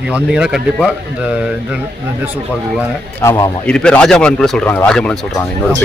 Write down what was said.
நீங்கள் வந்தீங்கன்னா கண்டிப்பாக இந்த நேஷனல் பார்க்குக்கு வாங்க. ஆமாம் ஆமாம், இது பேர் ராஜாமலன் கூட சொல்கிறாங்க, ராஜாமலன் சொல்கிறாங்க இன்னொரு.